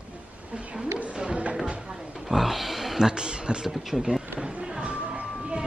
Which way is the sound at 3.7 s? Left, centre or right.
Centre.